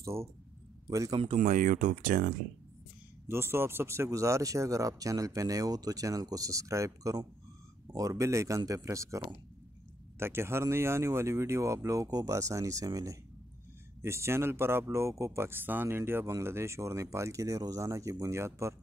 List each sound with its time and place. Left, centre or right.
0.0 s speech: right
0.8 s speech: right
3.3 s speech: right
10.1 s speech: right
14.0 s speech: right